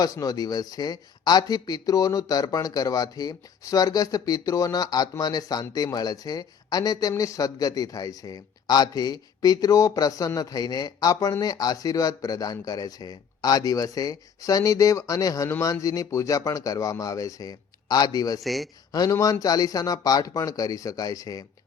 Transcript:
નો દિવસ છે. આથી પિતૃઓનું તર્પણ કરવાથી સ્વર્ગસ્થ પિતૃઓના આત્માને શાંતિ મળે છે અને તેમની સદગતિ થાય છે. આથી પિતૃઓ પ્રસન્ન થઈને આપણને આશીર્વાદ પ્રદાન કરે છે. આ દિવસે શનિદેવ અને હનુમાનજીની પૂજા પણ કરવામાં આવે છે. આ દિવસે હનુમાન ચાલીસાના પાઠ પણ કરી શકાય છે.